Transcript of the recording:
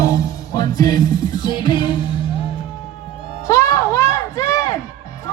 원진 11 조원진!